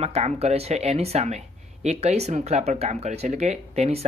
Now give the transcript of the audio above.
કામ કરે છે એની સામે એ કઈ શૃંખલા પર કામ કરે છે, એટલે કે તેની.